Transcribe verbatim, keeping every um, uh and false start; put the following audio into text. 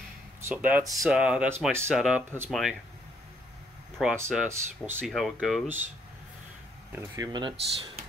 So that's, uh, that's my setup. That's my process. We'll see how it goes in a few minutes.